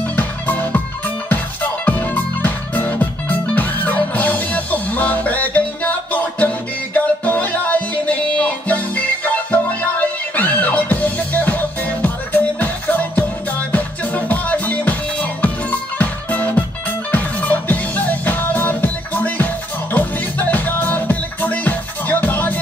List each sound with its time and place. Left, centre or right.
0.1 s music: left